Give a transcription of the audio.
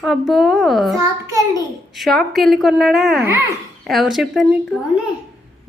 అబ్బో, షాప్కి వెళ్ళి. షాప్కి వెళ్ళి కొన్నాడా? ఎవరు చెప్పారు నీకు?